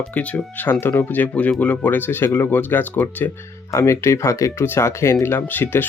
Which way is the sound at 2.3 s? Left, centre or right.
Left.